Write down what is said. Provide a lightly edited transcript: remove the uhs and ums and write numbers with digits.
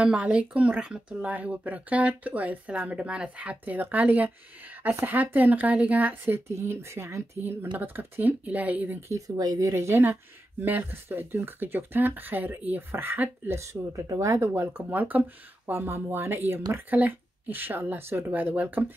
Asalaamu calaykum waraxmatullaahi wabarakaatu. Waa islaami dhammaan asxaabteeda qaaliga, asxaabteena qaaliga. See tihiin? Ma fiican tihiin? Ma nabad qabtiin? Ilaahay idankiisa waa idiin rajayna meel kastoo adduunka ka joogtaan khayr iyo farxad lasoo dhadhawaada. Welcome, welcome. Waa Maamuwaane iyo mar kale, insha Allah. Soo dhawaada, welcome.